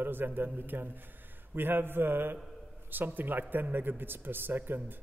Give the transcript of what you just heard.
And then we have something like 10 megabits per second.